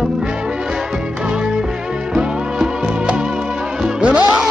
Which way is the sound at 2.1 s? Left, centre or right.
Centre.